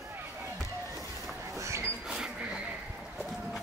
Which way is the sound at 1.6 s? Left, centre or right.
Right.